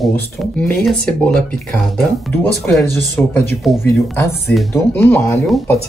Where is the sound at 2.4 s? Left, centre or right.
Centre.